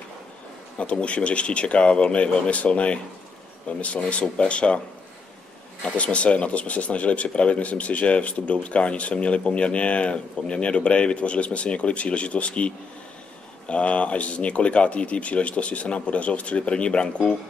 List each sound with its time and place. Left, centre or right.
1.0 s speech: left
5.9 s speech: left